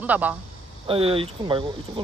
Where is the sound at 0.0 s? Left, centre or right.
Centre.